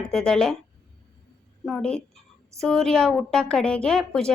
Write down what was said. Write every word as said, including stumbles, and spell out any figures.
ಮಾಡ್ತಿದ್ದಾಳೆ ನೋಡಿ. ಸೂರ್ಯ ಹುಟ್ಟ ಕಡೆಗೆ ಪೂಜೆ.